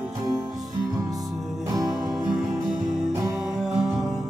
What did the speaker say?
Just wanna say they are.